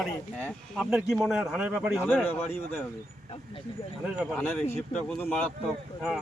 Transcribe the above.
হ্যাঁ। আপনার কি মনে হয় ধানের ব্যাপারই হবে? ধানের ব্যাপারই বোধহয় হবে। ধানের ব্যাপারী। ধানের হিসেবটা কিন্তু মারাত্মক। হ্যাঁ।